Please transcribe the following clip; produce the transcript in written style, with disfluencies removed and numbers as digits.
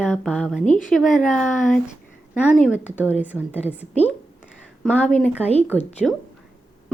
ಪಾವನಿ ಶಿವರಾಜ್. ನಾನು ಇವತ್ತು ತೋರಿಸುವಂಥ ರೆಸಿಪಿ ಮಾವಿನಕಾಯಿ ಗೊಜ್ಜು.